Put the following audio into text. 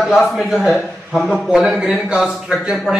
Class में जो है हम लोग पॉलन ग्रेन का स्ट्रक्चर पढ़ेंगे।